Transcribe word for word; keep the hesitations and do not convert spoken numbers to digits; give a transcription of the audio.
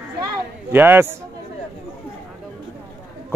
Yes.